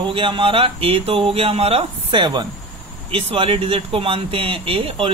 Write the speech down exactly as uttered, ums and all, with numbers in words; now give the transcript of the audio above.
हो गया हमारा, ए तो हो गया हमारा सेवन, इस वाले डिजिट को मानते हैं ए और।